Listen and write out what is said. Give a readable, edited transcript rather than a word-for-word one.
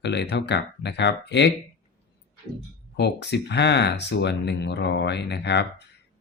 ก็เลยเท่ากับนะครับ x 65 ส่วน 100 นะครับ